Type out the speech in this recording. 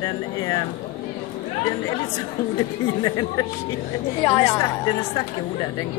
Den er litt sånn hodepineenergi. Den er sterk i hodet. Det er en god.